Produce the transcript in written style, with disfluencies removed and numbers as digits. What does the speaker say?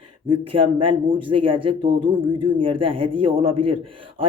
Mükemmel mucize gelecek, doğduğun büyüdüğün yerden hediye olabilir.